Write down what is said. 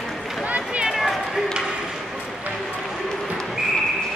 Come on, Tanner.